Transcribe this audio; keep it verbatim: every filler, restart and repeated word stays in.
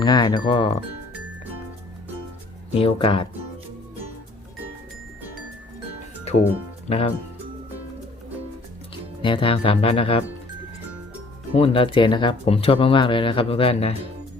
ง่ายแล้วก็ มีโอกาส ถูกนะครับ แนวทางสามรัฐนะครับ หุ้นรัสเซียนะครับ ผมชอบมาก ๆ เลยนะครับทุกท่านนะ